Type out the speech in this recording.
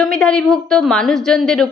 জমিদারিভুক্ত মানুষজনদের।